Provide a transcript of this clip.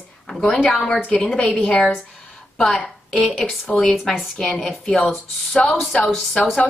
I'm going downwards, getting the baby hairs, but it exfoliates my skin. It feels so, so, so, so